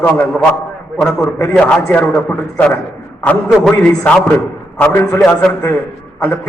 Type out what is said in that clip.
வருவாங்க, அங்க வா, உனக்கு ஒரு பெரிய ஹாஜியாரோட பிடிச்சு தரேன், அங்க போய் நீ சாப்பிடு அப்படின்னு சொல்லி ஹசரத்து அந்த.